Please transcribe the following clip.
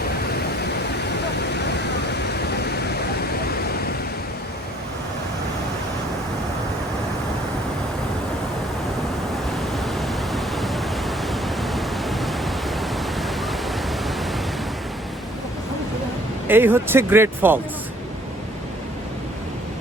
এই হচ্ছে great false.